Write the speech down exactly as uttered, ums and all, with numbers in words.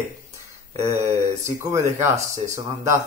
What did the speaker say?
Eh, siccome le casse sono andate